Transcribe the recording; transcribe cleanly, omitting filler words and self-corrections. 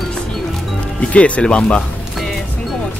¿Y qué es el bamba? Son como